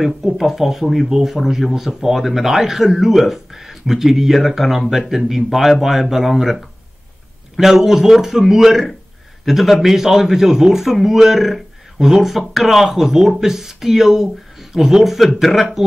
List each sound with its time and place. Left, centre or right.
0.0 s a man's voice: centre